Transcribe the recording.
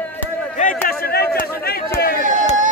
এই যে আসেন, এই যে আসেন, এই যে।